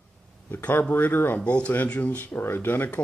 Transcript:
The carburetor on both engines are identical.